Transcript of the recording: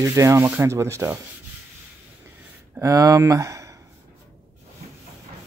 Down, all kinds of other stuff.